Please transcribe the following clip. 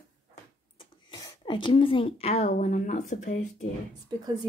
I keep on saying L when I'm not supposed to. It's because